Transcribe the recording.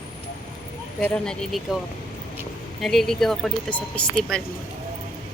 Pero naliligaw ako. Naliligaw ako dito sa Festival Mall.